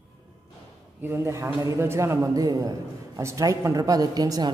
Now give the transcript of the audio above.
இது வந்து ஹேமர். இதை வச்சு தான் நம்ம வந்து அது ஸ்ட்ரைக் பண்ணுறப்ப அது டென்ஷன்.